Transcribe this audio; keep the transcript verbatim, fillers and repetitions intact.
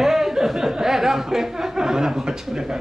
Eh, dok. Mana bocor.